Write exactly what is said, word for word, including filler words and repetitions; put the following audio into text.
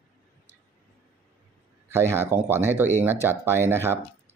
ใครหาของขวัญให้ตัวเองนะจัดไปนะครับ